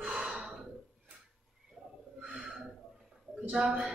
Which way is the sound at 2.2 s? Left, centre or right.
Centre.